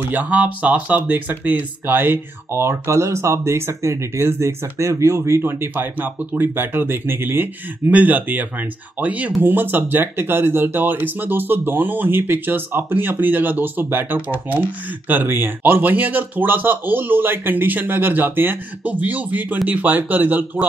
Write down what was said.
यहाँ आप साफ साफ देख सकते हैं स्काई और कलर्स आप देख सकते हैं, डिटेल्स देख सकते हैं। Vivo V25 में आपको थोड़ी बेटर देखने के लिए मिल जाती है फ्रेंड्स। और ये ह्यूमन सब्जेक्ट का रिजल्ट है और इसमें दोस्तों दोनों ही पिक्चर्स अपनी अपनी जगह दोस्तों बेटर परफॉर्म कर रही हैं। और वहीं अगर थोड़ा सा और लो लाइट कंडीशन में अगर जाते हैं तो Vivo V25 का रिजल्ट थोड़ा